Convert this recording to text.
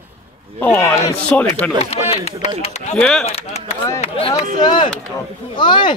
Oh, solid penalty. Yeah. Nelson! Oi!